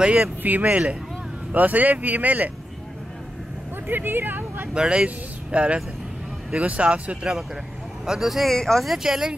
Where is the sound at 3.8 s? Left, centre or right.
Right.